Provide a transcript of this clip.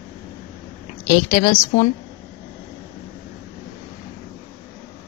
1 tablespoon.